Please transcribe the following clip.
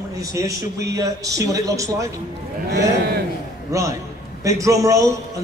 Is here. Should we see what it looks like? Yeah. Right. Big drum roll.